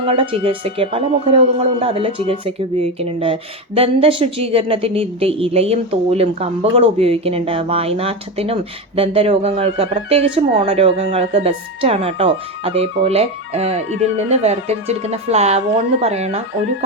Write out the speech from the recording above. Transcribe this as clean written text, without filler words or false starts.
ചികിത്സയ്ക്ക്, പല മുഖരോഗങ്ങളുണ്ട്, അതിൽ ചികിത്സയ്ക്ക് ഉപയോഗിക്കുന്നുണ്ട്. ദന്തശുചീകരണത്തിന് ഇതിൻ്റെ ഇലയും തോലും കമ്പുകളും ഉപയോഗിക്കുന്നുണ്ട്. വായ്നാറ്റത്തിനും ദന്തരോഗങ്ങൾക്ക്, പ്രത്യേകിച്ച് മോണരോഗങ്ങൾക്ക് ബെസ്റ്റാണ് കേട്ടോ. അതേപോലെ ഇതിൽ നിന്ന് വേർതിരിച്ചെടുക്കുന്ന ഫ്ലാവോൺ എന്ന് പറയുന്ന ഒരു